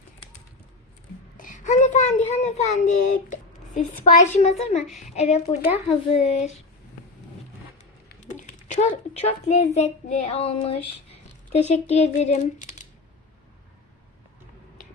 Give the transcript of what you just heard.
Hanımefendi, hanımefendi. Siz siparişim hazır mı? Evet, burada hazır. Çok çok lezzetli olmuş. Teşekkür ederim.